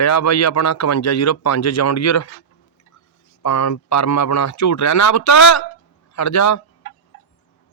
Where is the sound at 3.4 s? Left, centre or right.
Left.